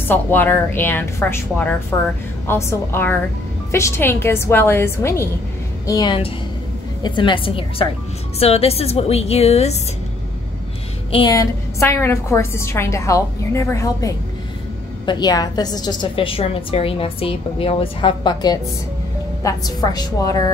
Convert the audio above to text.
Salt water and fresh water for also our fish tank as well as Winnie. And it's a mess in here, sorry. So this is what we use. And Siren, of course, is trying to help. You're never helping. But yeah, this is just a fish room. It's very messy, but we always have buckets. That's fresh water.